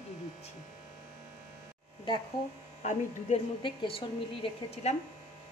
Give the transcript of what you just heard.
দিয়ে দিচ্ছি। দেখো, আমি দুধের মধ্যে কেশর মিলিয়ে রেখেছিলাম।